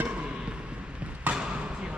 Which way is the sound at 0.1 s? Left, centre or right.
Right.